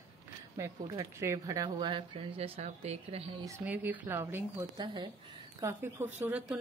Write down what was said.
मैं पूरा ट्रे भरा हुआ है फ्रेंड्स, जैसा आप देख रहे हैं। इसमें भी फ्लावरिंग होता है, काफ़ी खूबसूरत तो।